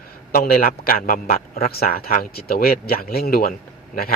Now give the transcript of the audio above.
ต้องได้รับการบำบัดรักษาทางจิตเวชอย่างเร่งด่วนนะค